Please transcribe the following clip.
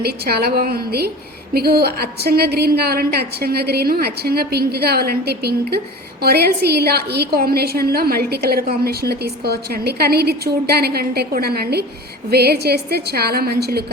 చాలా బాగుంది. మీకు అచ్చంగా గ్రీన్ కావాలంటే అచ్చంగా గ్రీను, అచ్చంగా పింక్ కావాలంటే పింక్, ఆరియల్స్ ఇలా ఈ కాంబినేషన్లో మల్టీ కలర్ కాంబినేషన్లో తీసుకోవచ్చండి. కానీ ఇది చూడ్డానికంటే కూడానండి వేర్ చేస్తే చాలా మంచి లుక్.